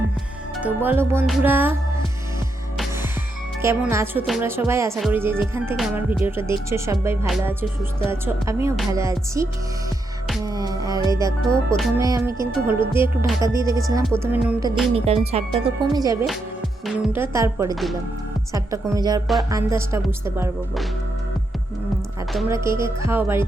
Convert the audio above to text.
তো বলো বন্ধুরা, কেমন আছো তোমরা সবাই? আশা করি যে যেখান থেকে আমার ভিডিওটা দেখছো সবাই ভালো আছো, সুস্থ আছো। আমিও ভালো আছি। আর এই দেখো, প্রথমে আমি কিন্তু হলুদ দিয়ে একটু ঢাকা দিয়ে রেখেছিলাম। প্রথমে নুনটা দিইনি, কারণ শাকটা তো কমে যাবে, নুনটা তারপরে দিলাম। শাকটা কমে যাওয়ার পর আন্দাজটা বুঝতে পারবো বলে। আর তোমরা কে কে খাও বাড়িতে?